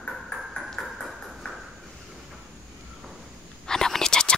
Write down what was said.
Ada bunyi cacak.